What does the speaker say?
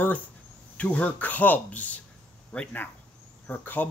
Birth to her cubs right now. Her cubs.